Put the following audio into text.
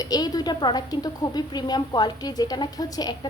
এই দুইটা প্রোডাক্ট কিন্তু খুবই প্রিমিয়াম কোয়ালিটি, যেটা নাকি হচ্ছে একটা।